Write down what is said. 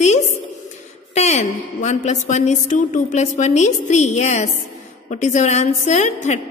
Is 10. 1 plus 1 is 2, 2 plus 1 is 3. Yes. What is our answer?